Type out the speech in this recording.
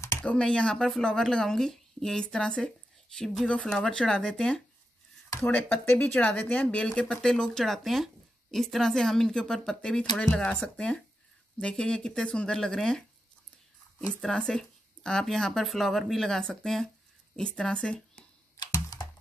तो मैं यहाँ पर फ्लावर लगाऊंगी। ये इस तरह से शिव जी को फ्लावर चढ़ा देते हैं, थोड़े पत्ते भी चढ़ा देते हैं, बेल के पत्ते लोग चढ़ाते हैं। इस तरह से हम इनके ऊपर पत्ते भी थोड़े लगा सकते हैं। देखिए ये कितने सुंदर लग रहे हैं। इस तरह से आप यहाँ पर फ्लावर भी लगा सकते हैं इस तरह से।